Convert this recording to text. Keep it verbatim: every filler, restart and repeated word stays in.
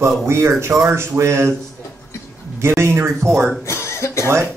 But we are charged with giving the report what